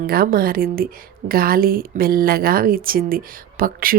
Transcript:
మారింది. గాలి మెల్లగా వీచింది. పక్షులు.